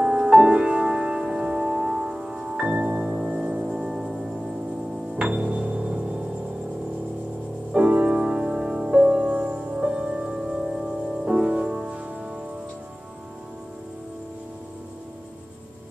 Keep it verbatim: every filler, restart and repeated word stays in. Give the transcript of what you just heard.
(no speech)